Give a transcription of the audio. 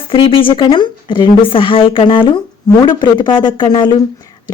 స్త్రీ బీజ కణం, 2 సహాయ కణాలు, 3 ప్రతిపాదక కణాలు.